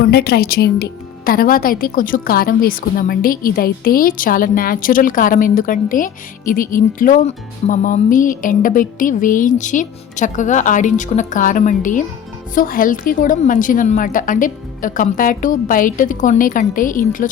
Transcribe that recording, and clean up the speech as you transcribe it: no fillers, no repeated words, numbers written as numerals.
Try చేయండి. తర్వాత అయితే కొంచెం కారం వేసుకుందామండి. ఇదైతే చాలా న్యాచురల్ కారం, ఎందుకంటే ఇది ఇంట్లో మా మమ్మీ ఎండబెట్టి వేయించి చక్కగా ఆడించుకున్న కారం అండి. సో హెల్త్కి కూడా మంచిదన్నమాట. అంటే కంపేర్ టు బయటది కొనే కంటే ఇంట్లో.